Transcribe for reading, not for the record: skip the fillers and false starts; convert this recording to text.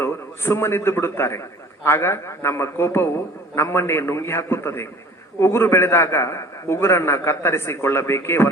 ಸುಮ್ಮನಿದ್ದು ಬಿಡುತ್ತಾರೆ. ಆಗ ನಮ್ಮ ಕೋಪವು ನಮ್ಮನ್ನೇ ನುಂಗಿ ಹಾಕುತ್ತದೆ. ಉಗುರು ಬೆಳೆದಾಗ ಉಗುರನ್ನ ಕತ್ತರಿಸಿಕೊಳ್ಳಬೇಕೇ.